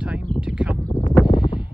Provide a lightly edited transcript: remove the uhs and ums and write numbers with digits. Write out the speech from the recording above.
Time to come.